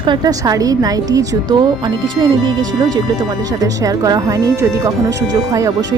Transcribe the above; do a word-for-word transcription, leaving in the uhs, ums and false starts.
কয়েকটা শাড়ি, নাইটি, জুতো অনেক কিছু এনে দিয়ে গেছিলো, যেগুলো তোমাদের সাথে শেয়ার করা হয়নি। যদি কখনো সুযোগ হয় অবশ্যই।